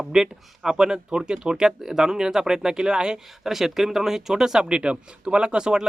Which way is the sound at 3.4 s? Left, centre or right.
Centre.